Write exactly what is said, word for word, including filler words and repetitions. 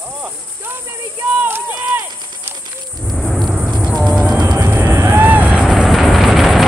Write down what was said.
Go, baby, go again!